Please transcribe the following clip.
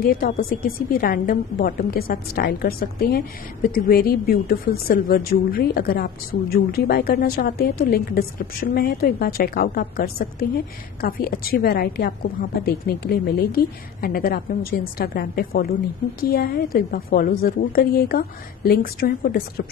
तो आप उसे किसी भी रैंडम बॉटम के साथ स्टाइल कर सकते हैं with very beautiful silver jewellery. अगर आप ज्वेलरी बाय करना चाहते हैं तो लिंक डिस्क्रिप्शन में है, तो एक बार चेकआउट आप कर सकते हैं। काफ़ी अच्छी वैरायटी आपको वहां पर देखने के लिए मिलेगी। एंड अगर आपने मुझे इंस्टाग्राम पे फॉलो नहीं किया है तो एक बार फॉलो ज़रूर करिएगा, लिंक्स जो हैं वो डिस्क्रिप्शन।